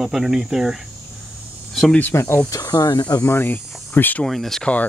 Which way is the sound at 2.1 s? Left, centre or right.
Left.